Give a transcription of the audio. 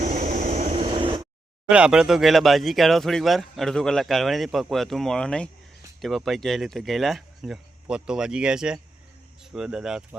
આપણે તો ગયેલા બાજી કાઢવા થોડીક વાર, અડધો કલાક કાઢવાની હતી, પણ કોઈ હતું મોણો નહીં. તે પપ્પાએ કહેલી તો ગયેલા. જો પોત તો વાજી ગયા છે. સુરત દાદા હાથમાં.